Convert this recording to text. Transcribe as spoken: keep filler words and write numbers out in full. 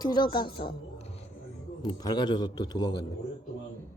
들어가서. 음, 밝아져서 또 도망갔네.